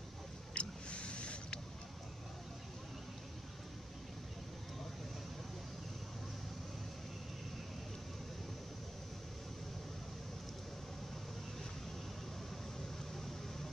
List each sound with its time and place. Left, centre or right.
0.6 s vehicle: left